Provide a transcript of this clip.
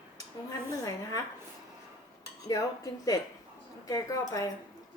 ลุงฮันเหนื่อยนะคะ เดี๋ยวกินเสร็จ แกก็ไป